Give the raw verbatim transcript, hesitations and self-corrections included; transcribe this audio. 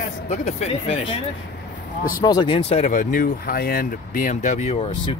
Look at the fit and finish. Finish. This smells like the inside of a new high-end B M W or a Suzuki.